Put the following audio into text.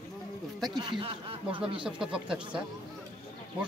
Taki filtr można mieć na przykład w apteczce.